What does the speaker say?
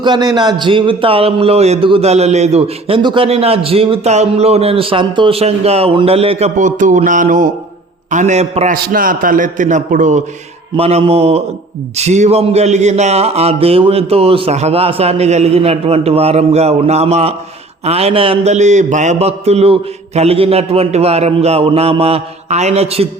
ఎందుకని నా జీవితంలో ఎదుగుదల లేదు? ఎందుకని నా జీవితంలో నేను సంతోషంగా ఉండలేకపోతూ ఉన్నాను అనే ప్రశ్న తలెత్తినప్పుడు మనము జీవం కలిగిన ఆ దేవునితో సహవాసాన్ని కలిగినటువంటి వారంగా ఉన్నామా? ఆయన అందలి భయభక్తులు కలిగినటువంటి వారంగా ఉన్నామా? ఆయన